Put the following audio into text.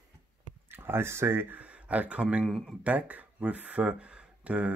I say I'm coming back with the